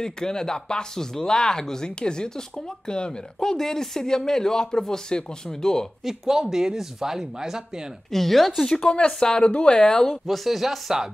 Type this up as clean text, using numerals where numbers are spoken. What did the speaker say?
Americana dá passos largos em quesitos como a câmera. Qual deles seria melhor para você, consumidor? E qual deles vale mais a pena? E antes de começar o duelo, você já sabe.